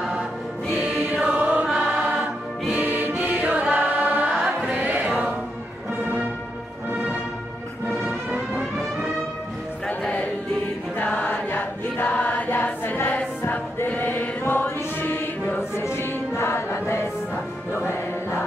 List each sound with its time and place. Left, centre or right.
0.9 s music: right
2.7 s music: right
9.8 s music: left
11.1 s choir: left
13.8 s chant: left
15.8 s choir: left